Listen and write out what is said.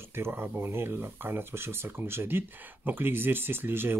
ديروا abonner للقناة باش يوصلكم الجديد. Donc l'exercice اللي جاي.